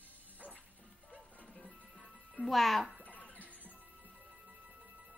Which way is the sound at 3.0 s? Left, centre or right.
Left.